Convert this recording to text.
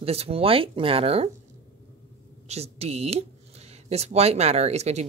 This white matter, which is D, this white matter is going to